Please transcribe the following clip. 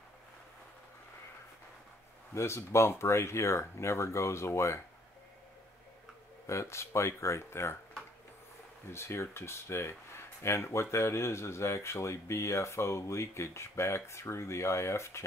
This bump right here never goes away. That spike right there is here to stay. And what that is is actually BFO leakage back through the IF channel.